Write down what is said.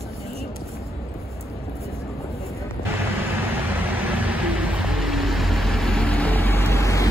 (no speech)